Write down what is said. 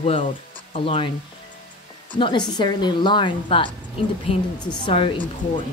World alone. Not necessarily alone, but independence is so important.